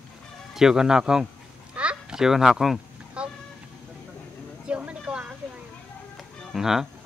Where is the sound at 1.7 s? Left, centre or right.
Right.